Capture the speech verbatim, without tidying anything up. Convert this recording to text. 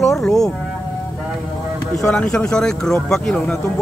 Lur lho. Iso nang isor-isore gerobak iki lho, nah.